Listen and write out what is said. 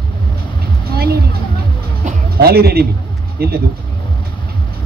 ಹಾಲಿ ರೆಡಿಮಿ. ಎಲ್ಲದು?